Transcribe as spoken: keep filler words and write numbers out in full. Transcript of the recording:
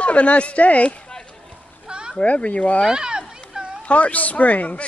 Have a nice day, wherever you are. Hart Springs.